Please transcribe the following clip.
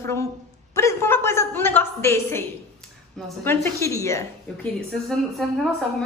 Por uma coisa, um negócio desse aí. Nossa, quanto você queria? Eu queria. Você não tem noção como